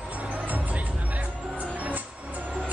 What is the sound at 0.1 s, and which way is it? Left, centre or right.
Music, right.